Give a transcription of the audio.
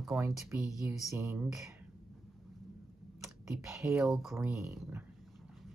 I'm going to be using the pale green.